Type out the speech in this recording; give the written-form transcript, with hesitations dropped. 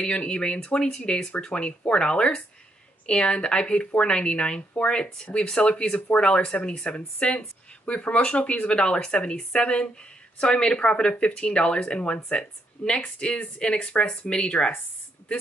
On eBay in 22 days for $24, and I paid $4.99 for it. We have seller fees of $4.77. We have promotional fees of $1.77. So I made a profit of $15.01. Next is an Express midi dress. This